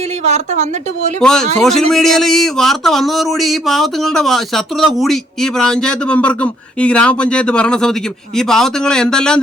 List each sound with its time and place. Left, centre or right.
0.3 s a woman's voice: right
1.2 s a man's voice: centre